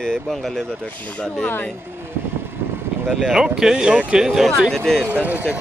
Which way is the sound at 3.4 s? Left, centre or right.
Centre.